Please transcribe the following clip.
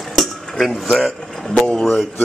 In that bowl right there.